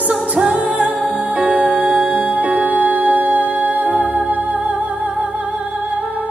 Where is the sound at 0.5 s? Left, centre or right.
Right.